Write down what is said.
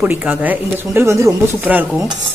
பொடிக்காக. இந்த சுண்டல் வந்து ரொம்ப சூப்பராக இருக்கும்.